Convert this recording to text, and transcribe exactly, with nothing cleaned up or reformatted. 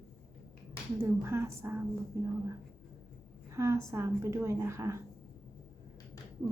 ลืมห้าสามพี่น้องนะ ห้าสามไปด้วยนะคะ